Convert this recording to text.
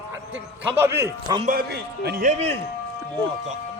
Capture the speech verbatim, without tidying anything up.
ते खांबा बी. खांबा बी. आणि हे बी. मोचा.